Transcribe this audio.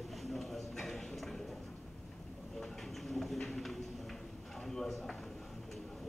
중요한 말씀을 하셨고, 뭐 다소 중복된 부분이 있지만 강조할 사항을 강조를 하고.